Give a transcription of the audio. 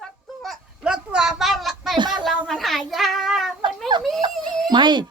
รถทัวร์บ้านเราไปบ้านเรามันหายากมันไม่มี ไม่